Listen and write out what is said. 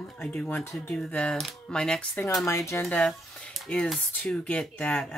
I do want to do my next thing on my agenda is to get that